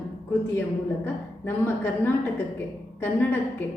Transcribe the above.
ಕೃತಿಯ ಮೂಲಕ ನಮ್ಮ ಕರ್ನಾಟಕಕ್ಕೆ, ಕನ್ನಡಕ್ಕೆ.